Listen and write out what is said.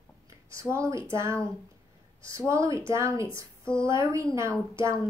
Swallow it down. Swallow it down. It's flowing now down.